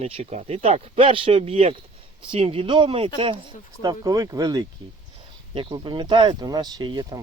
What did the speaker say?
Не чекати. І так, перший об'єкт всім відомий, це ставковик великий. Як ви пам'ятаєте, у нас ще є там.